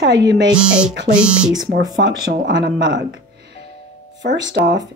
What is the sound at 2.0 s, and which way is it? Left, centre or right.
Speech, right.